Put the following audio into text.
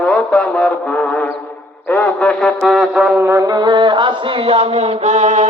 আমার দেশ, এই দেশেতে জন্ম নিয়ে আসি আমি।